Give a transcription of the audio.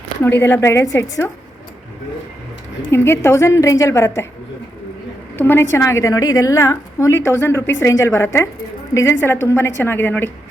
ನೋಡಿ, ಇದೆಲ್ಲ bridal sets ನಿಮಗೆ 1000 ರೇಂಜಲ್ಲಿ ಬರುತ್ತೆ. ತುಂಬಾ ಚೆನ್ನಾಗಿದೆ ನೋಡಿ. ಇದೆಲ್ಲ ಓನ್ಲಿ ₹1000 ರೇಂಜಲ್ಲಿ ಬರುತ್ತೆ. ಡಿಸೈನ್ಸ್ ಎಲ್ಲ ತುಂಬಾ ಚೆನ್ನಾಗಿದೆ ನೋಡಿ.